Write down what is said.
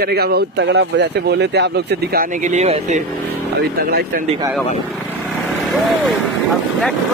करेगा बहुत तगड़ा, जैसे बोले थे आप लोग से दिखाने के लिए वैसे अभी तगड़ा स्टंट दिखाएगा भाई। अब नेक्स्ट।